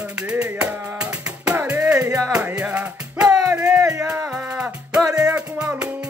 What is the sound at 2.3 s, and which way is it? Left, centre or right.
Music, centre.